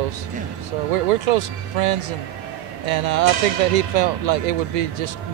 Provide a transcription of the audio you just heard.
Yeah. So we're close friends, and I think that he felt like it would be just